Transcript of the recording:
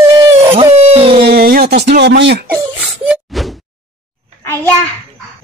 Oke, yuk tos dulu omang yuk. Ayah.